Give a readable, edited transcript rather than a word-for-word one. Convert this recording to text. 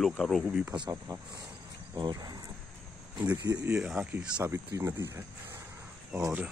का रोहू भी फंसा था। और देखिए ये यहाँ की सावित्री नदी है और।